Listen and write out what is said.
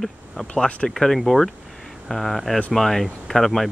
A plastic cutting board, as my kind of my